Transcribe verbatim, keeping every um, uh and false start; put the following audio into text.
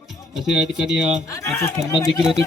असे या ठिकाणी अ, त्यांचा सन्मान देखील होते.